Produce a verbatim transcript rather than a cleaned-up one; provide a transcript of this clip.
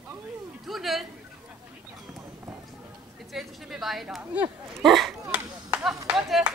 Tunnel. Jetzt wählt sie Stimme weiter. Ach, warte.